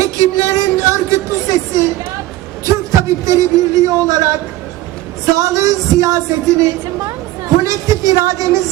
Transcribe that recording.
Hekimlerin örgütlü sesi Türk Tabipleri Birliği olarak sağlığın siyasetini kolektif irademiz.